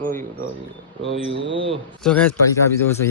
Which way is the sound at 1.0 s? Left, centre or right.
Right.